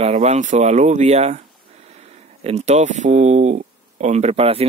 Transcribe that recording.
Garbanzo alubia, en tofu o en preparaciones.